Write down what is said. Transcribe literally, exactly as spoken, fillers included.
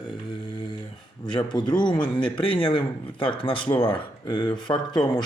Вже по-другому не прийняли так на словах. Факт тому,